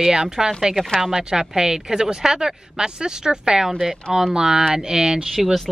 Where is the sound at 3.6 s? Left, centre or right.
Centre.